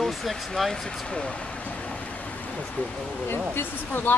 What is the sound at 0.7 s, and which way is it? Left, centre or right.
Speech, centre.